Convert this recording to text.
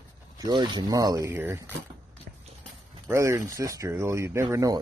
George and Molly here. Brother and sister, though you'd never know